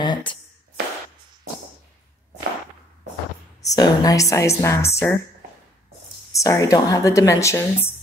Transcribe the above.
So nice size master. Sorry, don't have the dimensions.